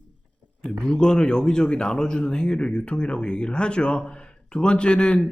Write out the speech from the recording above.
물건을 여기저기 나눠주는 행위를 유통이라고 얘기를 하죠. 두 번째는